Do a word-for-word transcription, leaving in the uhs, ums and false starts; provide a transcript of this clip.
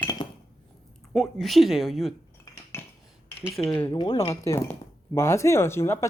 어, 윷이래요, 윷. 윷을 요거 올라갔대요. 뭐 하세요? 지금 아빠.